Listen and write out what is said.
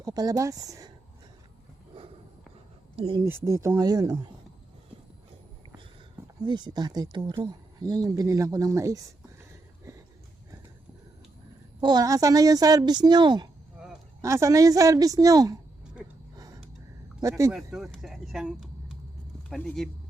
Kapalabas. Malinis dito ngayon, oh. Uy, si Tatay Turo. Ayan yung binilang ko ng mais. Oh, asa na yung service nyo? Asa na yung service nyo? Ba't Sa kwarto, sa isang panigib.